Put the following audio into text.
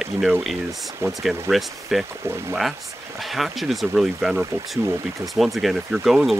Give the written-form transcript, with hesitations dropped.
you know, is once again wrist thick or less, a hatchet is a really venerable tool because once again, if you're going a